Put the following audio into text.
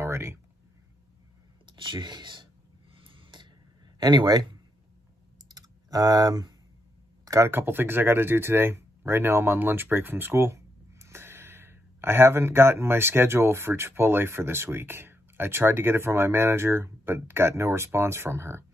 Already. Jeez. Anyway, got a couple things I got to do today. Right now I'm on lunch break from school. I haven't gotten my schedule for Chipotle for this week. I tried to get it from my manager, but got no response from her.